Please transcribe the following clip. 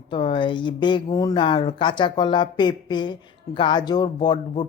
তো এই বেগুন আর কাঁচা কলা, পেঁপে, গাজর, বটবটি।